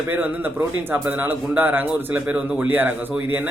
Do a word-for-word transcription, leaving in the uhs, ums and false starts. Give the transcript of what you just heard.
பேர் வந்து இந்த புரோட்டீன் சாப்பிட்றதுனால குண்டாகிறாங்க, ஒரு சில பேர் வந்து ஒல்லியாகிறாங்க. ஸோ இது என்ன?